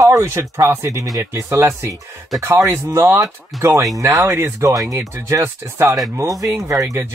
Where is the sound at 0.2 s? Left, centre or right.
Right.